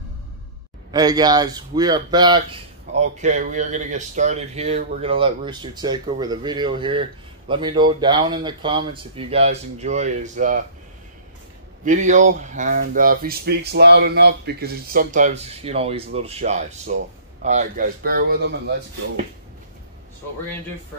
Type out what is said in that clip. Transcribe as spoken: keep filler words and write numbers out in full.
Hey guys, we are back. Okay, we are gonna get started here. We're gonna let Rooster take over the video here. Let me know down in the comments if you guys enjoy his uh, video and uh, if he speaks loud enough, because sometimes, you know, he's a little shy. So, all right guys, bear with him and let's go. So what we're gonna do first.